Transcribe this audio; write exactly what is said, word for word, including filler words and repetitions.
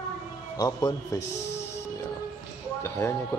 Open face ya. Cahayanya kurang.